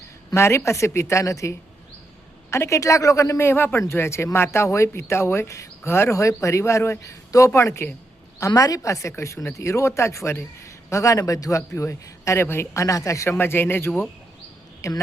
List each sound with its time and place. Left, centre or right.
0.3 s a man's voice: left
8.4 s a man's voice: left
13.3 s speech: left
14.8 s a woman's voice: left